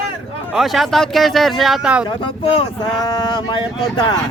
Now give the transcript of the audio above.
Oh, shout out kay sir, shout out. Shoutout po sa Maya Toda.